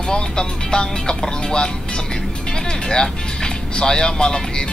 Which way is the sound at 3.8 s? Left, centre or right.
Centre.